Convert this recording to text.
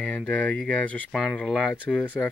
And you guys responded a lot to it, so I